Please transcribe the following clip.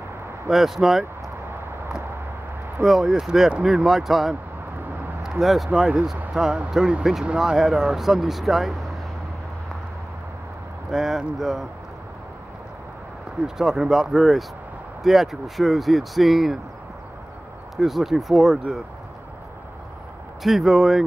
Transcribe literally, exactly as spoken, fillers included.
Last night, well, yesterday afternoon my time, last night his time, Tony Pincham and I had our Sunday Skype, and uh, he was talking about various theatrical shows he had seen, and he was looking forward to TiVoing.